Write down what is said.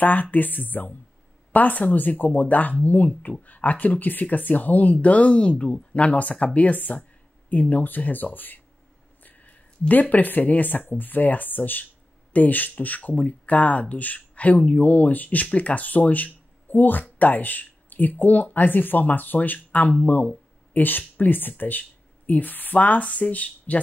Decisão. Passa a nos incomodar muito aquilo que fica se rondando na nossa cabeça e não se resolve. Dê preferência a conversas, textos, comunicados, reuniões, explicações curtas e com as informações à mão, explícitas e fáceis de